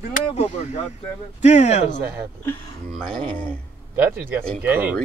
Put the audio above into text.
Unbelievable, goddammit. Damn. How does that happen? Man. That dude's got some game.